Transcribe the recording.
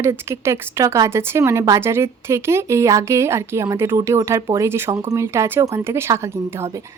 আজকে একটা এক্সট্রা কাজ আছে, মানে বাজারের থেকে এই আগে আর কি আমাদের রোডে ওঠার পরে যে শঙ্খ মিলটা আছে ওখান থেকে শাখা কিনতে হবে।